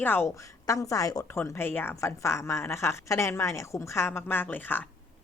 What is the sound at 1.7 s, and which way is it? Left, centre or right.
Speech, left.